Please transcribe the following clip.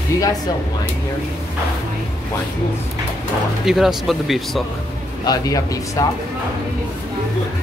Do you guys sell wine here? Wine. You could ask about the beef stock. Do you have beef stock?